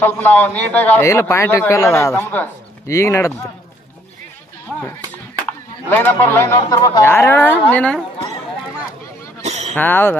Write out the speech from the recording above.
ಸ್ವಲ್ಪ ನಾವು ನೀಟಾಗಿ. ಇಲ್ಲ, ಪಾಯಿಂಟ್ ಇಕ್ಕಲ್ಲ ಅದ ಈಗ ನಡೆದ್ದು. Line up line ನೋಡ್ತಿರ್ಬೇಕು. ಯಾರು ಹೇಳ ನೀನು? ಹಾ, ಹೌದಾ?